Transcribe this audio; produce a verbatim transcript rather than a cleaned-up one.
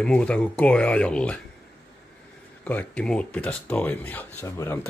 Ei muuta kuin koeajolle. Kaikki muut pitäisi toimia. Sen verran.